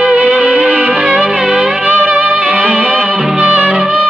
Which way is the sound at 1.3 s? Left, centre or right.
Centre.